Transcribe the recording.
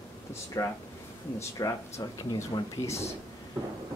The strap and the strap, so I can use one piece.